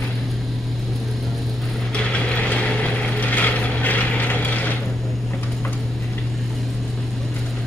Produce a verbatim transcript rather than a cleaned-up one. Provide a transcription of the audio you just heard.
(no speech)